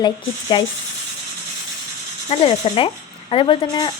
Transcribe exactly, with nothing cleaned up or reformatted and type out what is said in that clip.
Like it guys, നല്ല രസമുണ്ടേ. അതേപോലെ തന്നെ.